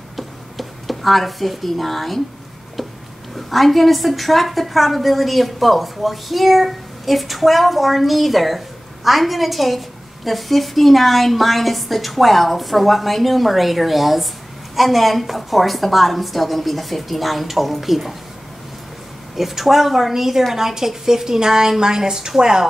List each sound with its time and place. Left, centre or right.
0.1 s a sound: centre
3.3 s a woman's voice: centre
19.3 s a woman's voice: centre